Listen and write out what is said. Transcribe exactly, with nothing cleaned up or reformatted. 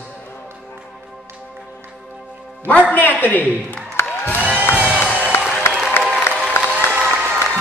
Martin Anthony.